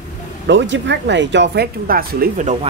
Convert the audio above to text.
Đối với chip H này cho phép chúng ta xử lý về đồ họa.